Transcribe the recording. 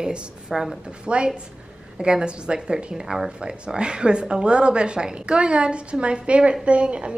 Face from the flights. Again, this was like 13-hour flight, so I was a little bit shiny. Going on to my favorite thing, I'm